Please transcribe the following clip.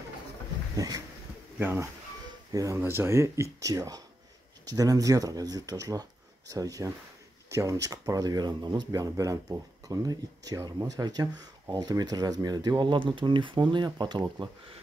Bu yana veranda joyi 2 2dan ham ziyodroq, aziz yurtdoshlar. Salkam 2,5 chiqib boradi verandamiz. Bu yana baland pol qilingan, 2,5 salkam 6 metr razmerida devorlar однотонный fonda, yana потолок lar.